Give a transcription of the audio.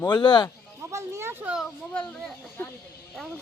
Mobile mobile নিয়ে আসো, mobile.